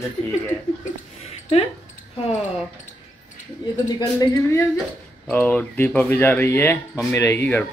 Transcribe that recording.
ठीक है। हाँ, ये तो निकलने की भी नहीं है। और दीपा भी जा रही है, मम्मी रहेगी घर।